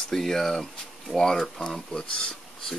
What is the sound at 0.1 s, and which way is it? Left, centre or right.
Speech, centre.